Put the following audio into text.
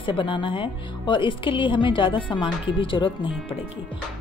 से बनाना है और इसके लिए हमें ज़्यादा सामान की भी ज़रूरत नहीं पड़ेगी।